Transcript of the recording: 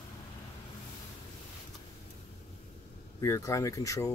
Rear climate control.